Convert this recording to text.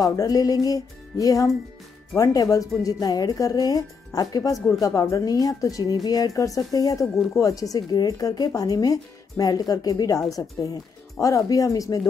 Powder ले लेंगे। ये हम 1 टेबलस्पून जितना ऐड कर रहे हैं। आपके पास गुड़ का पाउडर नहीं है आप तो चीनी भी ऐड कर सकते हैं, या तो गुड़ को अच्छे से ग्रेट करके पानी में मेल्ट करके भी डाल सकते हैं। और अभी हम इसमें 2